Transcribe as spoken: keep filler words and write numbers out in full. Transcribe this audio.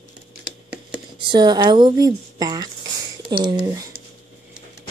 So I will be back in.